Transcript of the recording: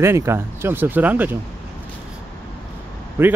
되니까 좀 씁쓸한 거죠. 우리가.